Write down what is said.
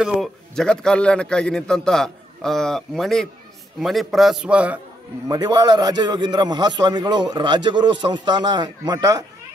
ಇದು ಜಗತ್ ಕಲ್ಯಾಣಕ್ಕಾಗಿ ನಿಂತಂಥ ಮಣಿಪ್ರಸ್ವ ಮಡಿವಾಳ ರಾಜಯೋಗೀಂದ್ರ ಮಹಾಸ್ವಾಮಿಗಳು ರಾಜಗುರು ಸಂಸ್ಥಾನ ಮಠ.